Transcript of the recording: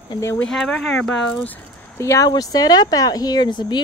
And then we have our hair bows. But y'all, we're set up out here, and it's a beautiful.